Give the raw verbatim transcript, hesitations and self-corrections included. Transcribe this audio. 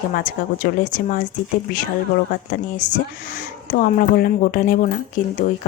মাছ কাকু চলে এসেছে মাছ দিতে, বিশাল বড় কাতলা নিয়ে এসছে। তো আমরা বললাম গোটা নেব না, কিন্তু ওই।